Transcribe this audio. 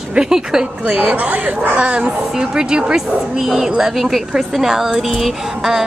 Very quickly. Super duper sweet, loving, great personality.